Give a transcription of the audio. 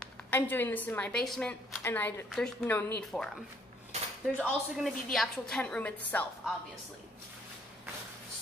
I'm doing this in my basement, and there's no need for them. There's also going to be the actual tent room itself, obviously.